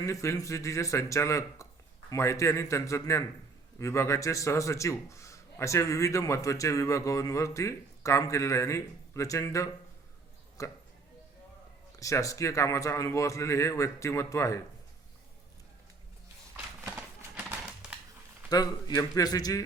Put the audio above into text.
त्यांनी फिल्म सिटीचे संचालक, माहिती आणि तंत्रज्ञान विभागाचे सहसचिव अशा विविध महत्त्वाच्या विभागांवरती काम केलेलं आहे आणि प्रचंड शासकीय कामाचा अनुभव असलेले हे व्यक्तिमत्व आहे. तर MPSCची.